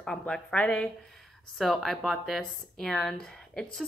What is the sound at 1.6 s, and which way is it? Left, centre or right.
A woman's voice, centre.